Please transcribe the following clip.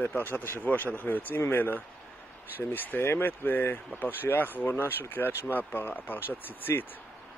פרשת השבוע שאנחנו יוצאים ממנה, שמסתיימת בפרשייה האחרונה של קריאת שמע, פרשת ציצית.